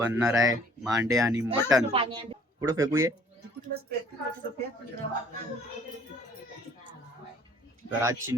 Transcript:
बनणार आहे मांडे आणि मटन. कुठं फेकूये? तर आजची.